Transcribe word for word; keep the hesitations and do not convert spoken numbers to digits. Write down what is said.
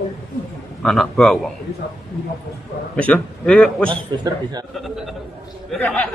Anak bawang. Wis ya, eh wis. Suster bisa.